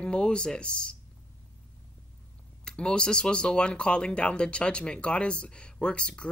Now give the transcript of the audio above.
Moses. Moses was the one calling down the judgment. God works